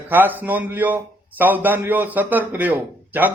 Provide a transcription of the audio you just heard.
ખાસ નોંધ લ્યો, સાવધાન રહ્યો, સતર્ક રહ્યો.